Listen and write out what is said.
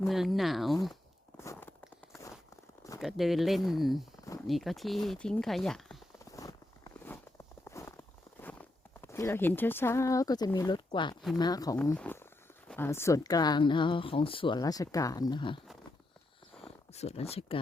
เมืองหนาว ก็เดินเล่น นี่ก็ที่ทิ้งขยะ ที่เราเห็นเช้าๆก็จะมีรถกวาดหิมะของ ส่วนกลางนะคะของส่วนราชการนะคะ ส่วนราชกา